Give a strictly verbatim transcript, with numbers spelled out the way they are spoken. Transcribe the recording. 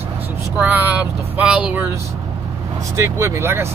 Subscribes, the followers. Stick with me. Like I said.